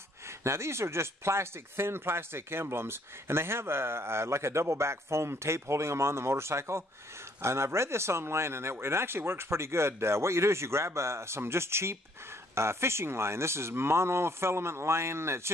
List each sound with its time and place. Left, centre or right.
0.3 s speech: right